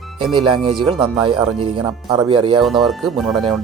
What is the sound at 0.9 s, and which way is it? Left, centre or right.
Speech, centre.